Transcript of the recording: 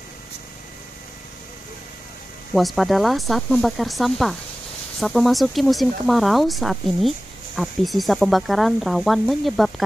Waspadalah saat membakar sampah. Saat memasuki musim kemarau saat ini, api sisa pembakaran rawan menyebabkan